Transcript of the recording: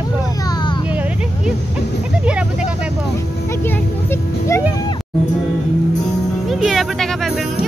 Iya, ya udah deh. Yuk. Itu dia dapur TK Pebong. Lagi live musik. Iya. Ini dia dapur TK Pebong.